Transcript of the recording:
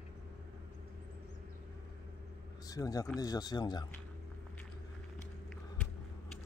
수영장 끝내주죠, 수영장.